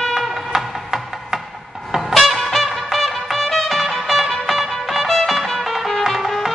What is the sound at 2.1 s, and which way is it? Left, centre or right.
Music, centre.